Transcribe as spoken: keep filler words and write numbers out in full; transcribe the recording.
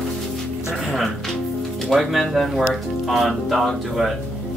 Wegman then worked on Dog Duet.